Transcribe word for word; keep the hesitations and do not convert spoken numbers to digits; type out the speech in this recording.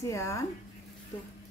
Sian. Tuh.